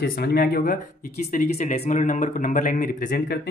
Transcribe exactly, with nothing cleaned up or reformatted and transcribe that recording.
समझ में आ गया होगा कि किस तरीके से डेसिमल नंबर को नंबर लाइन में रिप्रेजेंट करते हैं।